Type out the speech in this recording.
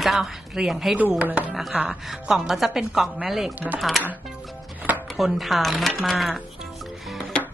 จะเอาเรียงให้ดูเลยนะคะ กล่องก็จะเป็นกล่องแม่เหล็กนะคะ ทนทานมากๆ